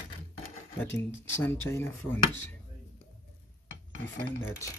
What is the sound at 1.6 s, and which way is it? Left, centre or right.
Speech, centre.